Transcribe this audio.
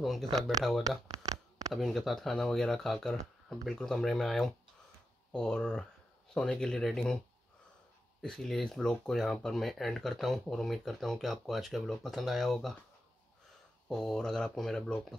तो उनके साथ बैठा हुआ था। अभी उनके साथ खाना वगैरह खाकर अब बिल्कुल कमरे में आया हूँ और सोने के लिए रेडी हूँ। इसीलिए इस ब्लॉग को यहाँ पर मैं एंड करता हूँ और उम्मीद करता हूँ कि आपको आज का ब्लॉग पसंद आया होगा। और अगर आपको मेरा ब्लॉग